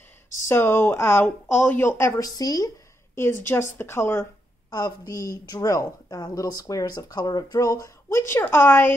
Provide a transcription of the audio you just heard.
So all you'll ever see is just the color of the drill, little squares of color of drill, which your eyes